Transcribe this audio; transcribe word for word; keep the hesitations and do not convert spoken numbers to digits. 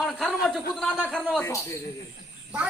கர்ணமாச்ச கூத்து நான் தான் கர்ணவாசம்.